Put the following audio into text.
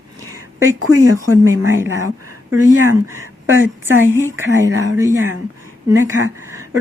ไปคุยกับคนใหม่ ๆ แล้ว หรือยังเปิดใจให้ใครแล้วหรือยังนะคะ